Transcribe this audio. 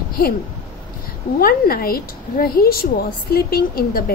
Him. One night, Rahish was sleeping in the